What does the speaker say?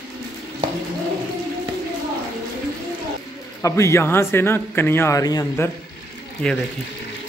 अब यहाँ से ना कनियाँ आ रही हैं अंदर, ये देखें।